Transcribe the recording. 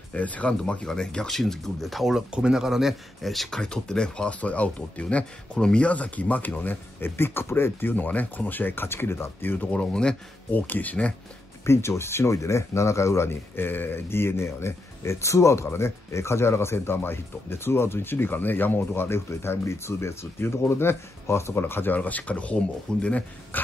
セカンド牧がね、逆進撃で倒れ込めながらね、しっかり取ってね、ファーストアウトっていうね、この宮崎牧のね、ビッグプレーっていうのがね、この試合勝ちきれたっていうところもね、大きいしね、ピンチをしのいでね、7回裏に、DeNA はね、ツーアウトからね、梶原がセンター前ヒット。で、ツーアウト一塁からね、山本がレフトへタイムリーツーベースっていうところでね、ファーストから梶原がしっかりホームを踏んでね、